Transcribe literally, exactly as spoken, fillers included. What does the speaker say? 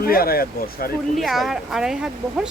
Fully আড়াই হাত বহর শাড়ি। ফুললি আর আড়াই হাত বহর।